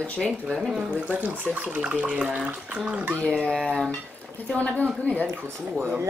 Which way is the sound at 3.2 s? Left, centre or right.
Centre.